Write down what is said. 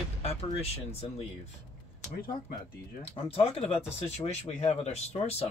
Apparitions and leave. What are you talking about, DJ? I'm talking about the situation we have at our store.